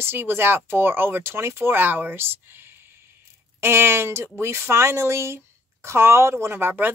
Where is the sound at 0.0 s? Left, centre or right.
Right.